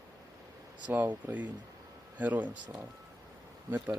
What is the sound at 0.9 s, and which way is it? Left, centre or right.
Speech, right.